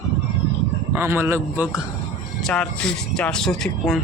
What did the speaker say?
આમાં લગભગ 400થી.